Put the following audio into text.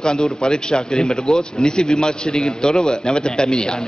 කඳවුරු පරීක්ෂා කිරීමට ගොස් නිසි විමර්ශනයකින් තොරව නැවත පැමිණියා.